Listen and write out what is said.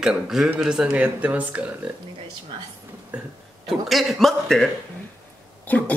かの Google さんがやってますからね。お願いします。これ、え、待って、これ。